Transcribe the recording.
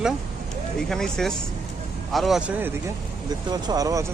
এইখানেই শেষ, আরও আছে এদিকে দেখতে পাচ্ছ, আরও আছে।